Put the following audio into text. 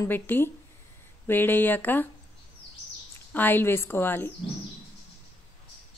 పెట్టి వేడయ్యాక ఆయిల్ వేసుకోవాలి.